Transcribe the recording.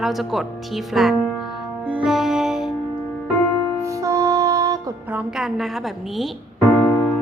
เราจะกด T flat เล ฟากดพร้อมกันนะคะแบบนี้